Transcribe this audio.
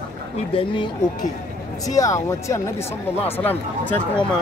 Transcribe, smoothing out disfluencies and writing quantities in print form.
Ibẹ̀ ní òkè tí àwọn tí Ànábì sallallahu alaihi wasallam tí wọ́n máa.